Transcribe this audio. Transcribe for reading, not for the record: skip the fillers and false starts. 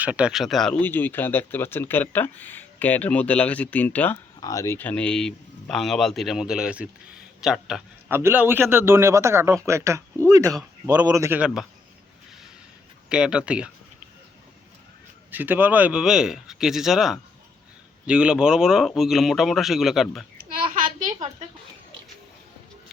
সাতটা একসাথে। আর ওই যে ওইখানে দেখতে পাচ্ছেন ক্যারেটটা, ক্যারেটের মধ্যে লাগাইছি তিনটা, আর এইখানে এই ভাঙা বালতিটার মধ্যে লাগাইছি চারটা। আবদুল্লাহ, ওইখান থেকে ধনিয়া পাতা কাটো কয়েকটা, ওই দেখো বড় বড় দেখে কাটবা ক্যারেটটার থেকে। ছিঁড়তে পারবা এভাবে কেচি ছাড়া? যেগুলো বড় বড় ওইগুলো মোটা মোটা সেগুলো কাটবে। হাত দিয়ে পারতে।